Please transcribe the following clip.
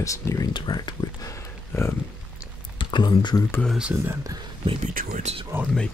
And you interact with clone troopers and then maybe droids as well. Maybe.